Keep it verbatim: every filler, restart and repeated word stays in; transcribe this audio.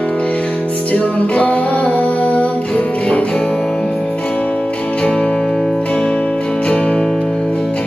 Still in love with you.